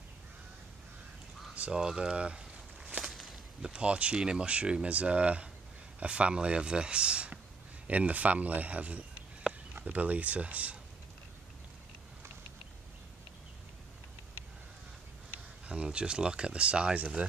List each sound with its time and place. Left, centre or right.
1.7 s speech: centre
3.1 s a sound: centre
3.6 s speech: right
4.1 s speech: right
15.6 s speech: right